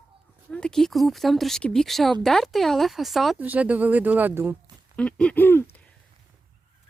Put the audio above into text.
Ну, такий клуб, там трошки бік ще обдертий, але фасад вже довели до ладу.